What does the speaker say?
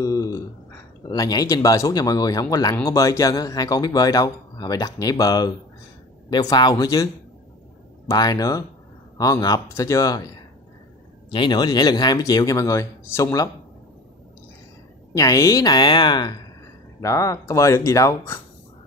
Là nhảy trên bờ xuống nha mọi người, không có lặn, không có bơi hết trơn á, hai con biết bơi đâu. À, bày đặt nhảy bờ, đeo phao nữa chứ, bài nữa, ho ngập sao chưa. Nhảy nữa thì nhảy lần hai mới chịu nha mọi người, sung lắm. Nhảy nè, đó, có bơi được gì đâu.